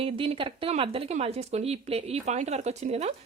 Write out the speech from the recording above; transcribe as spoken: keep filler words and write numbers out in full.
దీన్ని కరెక్ట్గా మధ్యలోకి మలిచేసుకోండి. ఈ ప్లే ఈ పాయింట్ వరకు వచ్చింది కదా.